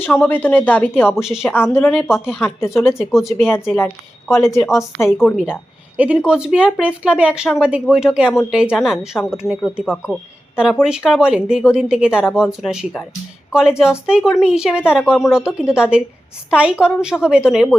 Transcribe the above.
সমবেতনের দাবিতে অবশেষে আন্দোলনের পথে হাঁটতে চলেছে কোচবিহার জেলার কলেজের অস্থায়ী কর্মীরা। এদিন কোচবিহার প্রেস ক্লাবে এক সাংবাদিক বৈঠকে এমনটাই জানান সংগঠনের কর্তৃপক্ষ। তারা পরিষ্কার বলেন, দীর্ঘদিন থেকে তারা বঞ্চনার শিকার। কলেজে অস্থায়ী কর্মী হিসেবে তারা কর্মরত, কিন্তু তাদের স্থায়ীকরণ সহ বেতনের।